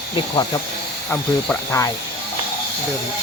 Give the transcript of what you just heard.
เรคคอร์ดครับอำเภอประทาย เริ่ม